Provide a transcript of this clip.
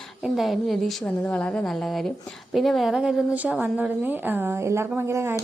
എന്തായാലും രതീഷ് വന്നത് വളരെ നല്ല കാര്യം. പിന്നെ വേറെ കാര്യം എന്ന് വെച്ചാൽ വന്ന ഉടനെ എല്ലാവർക്കും ഭയങ്കര കാര്യം.